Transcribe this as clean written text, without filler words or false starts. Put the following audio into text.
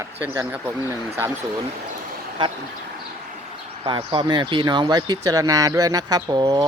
เช่นกันครับผม130พัด ฝากพ่อแม่พี่น้องไว้พิจารณาด้วยนะครับผ